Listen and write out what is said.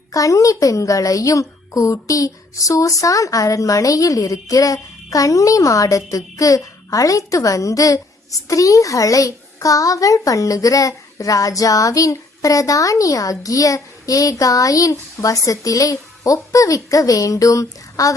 கன்னி பெண்களையும் கூட்டி சூசான் அரண்மனையில் இருக்கிற கன்னி மாடத்துக்கு அழைத்து வந்து ஸ்திரீகளை காவல் பண்ணுகிற ராஜாவின் பிரதானியாகிய ஏகாயின் வசத்திலே ஒப்புவிக்க வேண்டும்.